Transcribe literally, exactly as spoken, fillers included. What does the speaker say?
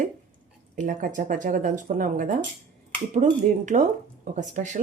ఇలా కచ్చా కచ్చాగా దంచుకున్నాం కదా. ఇప్పుడు దీంట్లో ఒక స్పెషల్.